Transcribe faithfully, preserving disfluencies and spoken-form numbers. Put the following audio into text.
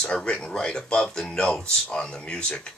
Are written right above the notes on the music.